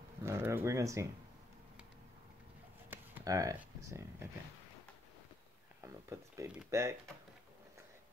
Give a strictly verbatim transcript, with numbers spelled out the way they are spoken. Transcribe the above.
No, we're, we're gonna see. All right, see. Okay. I'm gonna put this baby back.